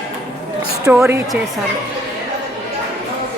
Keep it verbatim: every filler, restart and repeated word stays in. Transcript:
Story చేశారు.